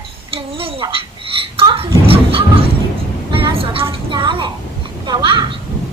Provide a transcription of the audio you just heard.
หนึ่งหนึ่งอ่ะ ก็คือท่านพระมหา นารายสธรรมปัญญาแหละ แต่ว่า